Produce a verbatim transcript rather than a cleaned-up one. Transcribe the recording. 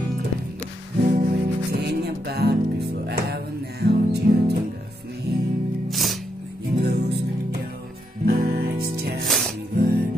When you think about me forever now, do you think of me? When you close your eyes, tell me where.